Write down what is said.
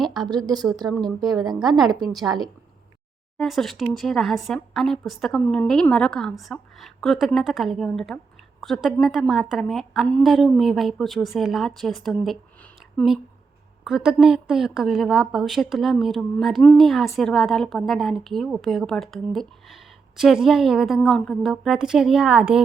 అభివృద్ధి సూత్రం నింపే విధంగా నడిపించాలి. సృష్టించే రహస్యం అనే పుస్తకం నుండి మరొక అంశం కృతజ్ఞత కలిగి ఉండటం. కృతజ్ఞత మాత్రమే అందరూ మీ వైపు చూసేలా చేస్తుంది. మీ కృతజ్ఞత యొక్క విలువ భవిష్యత్తులో మీరు మరిన్ని ఆశీర్వాదాలు పొందడానికి ఉపయోగపడుతుంది. చర్య ఏ విధంగా ఉంటుందో ప్రతిచర్య అదే.